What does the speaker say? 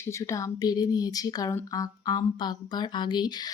কিছুটা আম পেড়ে নিয়েছি, কারণ আম পাকবার আগেই।